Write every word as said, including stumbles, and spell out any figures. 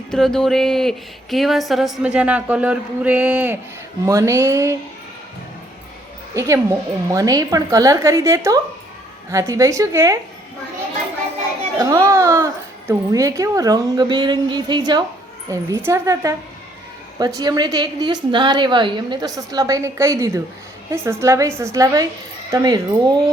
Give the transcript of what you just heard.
ચિત્ર દોરે, કેવા સરસ મજાના કલર પૂરે. મને એ કે મને પણ કલર કરી દે તો. હાથીભાઈ શું કે? હા, તો હું એ કેવો રંગબેરંગી થઈ જાઉં એમ વિચારતા હતા. પછી એમણે તો એક દિવસ ના રહેવાયું, એમણે તો સસલાભાઈને કહી દીધું, હે સસલાભાઈ, સસલાભાઈ, તમે રોજ.